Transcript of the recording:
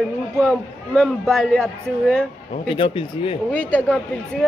M pran menm bal yo ap tire. Te gen anpil tire? Wi, te gen anpil tire.